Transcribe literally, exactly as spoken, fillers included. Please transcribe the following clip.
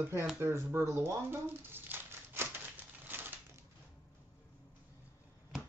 The Panthers, Roberto Luongo.